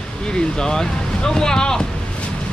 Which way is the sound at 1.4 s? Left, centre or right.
Centre.